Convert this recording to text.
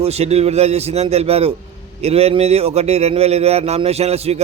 Schedule విడుదల చేసిందని తెలిపారు. 28/1/2026 నామినేషన్ల స్వీకరణ.